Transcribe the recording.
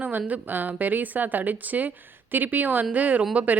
வந்து பெருசாக தடித்து திருப்பியும் வந்து ரொம்ப.